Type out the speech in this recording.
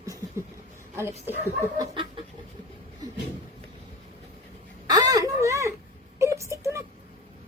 Ah, lipstick. Ah, ano nga? Eh, lipstick to na.